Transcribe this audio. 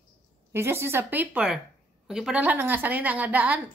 You just use a paper. Magipadala na nga sanina nga daan.